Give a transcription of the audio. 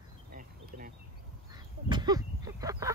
Nè, nè.